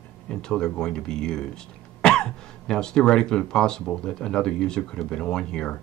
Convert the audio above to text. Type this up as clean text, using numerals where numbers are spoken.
until they're going to be used. Now, it's theoretically possible that another user could have been on here.